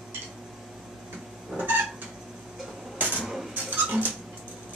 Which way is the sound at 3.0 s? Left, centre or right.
Right.